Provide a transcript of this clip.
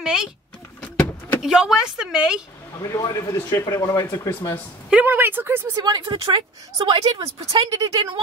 Me. You're worse than me. I really wanted it for this trip. I didn't want to wait till Christmas. He didn't want to wait till Christmas, he wanted it for the trip. So what he did was pretended he didn't want